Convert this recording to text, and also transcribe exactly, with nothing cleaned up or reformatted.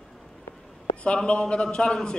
Sam blong olgeta challenge.